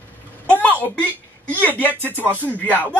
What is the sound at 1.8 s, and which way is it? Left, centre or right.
Speech, left.